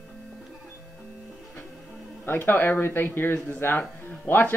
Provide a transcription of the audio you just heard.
I like how everything here is designed. Watch